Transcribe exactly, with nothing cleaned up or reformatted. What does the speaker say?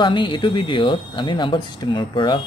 আমি এইটো ভিডিঅ'ত আমি নাম্বাৰ ছিষ্টেমৰ পৰা।